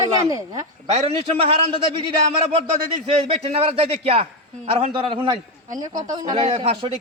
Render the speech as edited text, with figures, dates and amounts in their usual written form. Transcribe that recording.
কেনে, হ্যাঁ? বাইরে নিশ্চয় হারাম দাদা বিটিটা আমার বড্ড দিয়ে দিছে, বেটে না যাই দেখিয়া আর হন ধরার শুনাই। আইনের কথা হইনা। 500।